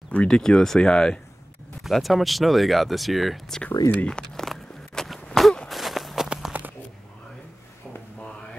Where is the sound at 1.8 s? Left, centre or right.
Centre.